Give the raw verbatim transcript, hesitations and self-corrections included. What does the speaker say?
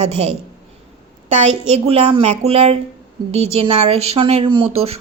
দেয়। তাই এগুলা ম্যাকুলার ডিজেনারেশনের মতো।